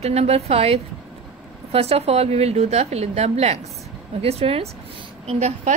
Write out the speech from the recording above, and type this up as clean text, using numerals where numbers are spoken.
Number 5. First of all, we will do the fill in the blanks. Okay students, in the first